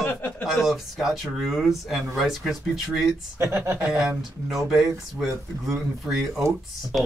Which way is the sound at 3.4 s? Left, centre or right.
Right.